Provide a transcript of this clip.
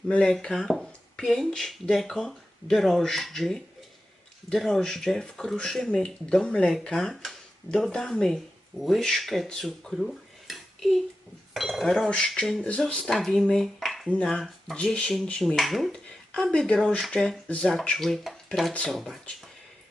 Mleka, 5 deko drożdży. Drożdże wkruszymy do mleka, dodamy łyżkę cukru i rozczyn zostawimy na 10 minut, aby drożdże zaczęły pracować.